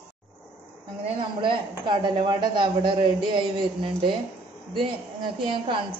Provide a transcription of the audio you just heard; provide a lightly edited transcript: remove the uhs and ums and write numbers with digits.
അങ്ങനെ നമ്മളെ കടലവട അവിടെ റെഡിയായി വരുന്നുണ്ട്. ഇത് നിങ്ങൾക്ക് ഞാൻ കാണിച്ചു.